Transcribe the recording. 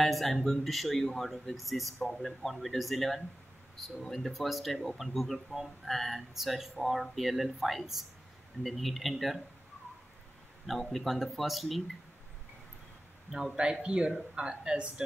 Guys, I'm going to show you how to fix this problem on Windows 11. So in the first step, open Google Chrome and search for DLL files and then hit enter. Now click on the first link. Now type here.